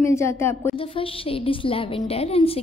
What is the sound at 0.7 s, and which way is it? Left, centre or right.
A woman's voice, centre.